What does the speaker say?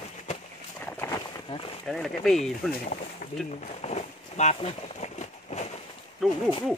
Hả? Cái này là cái bì luôn này. Bì bạt này. Đủ, đủ, đủ.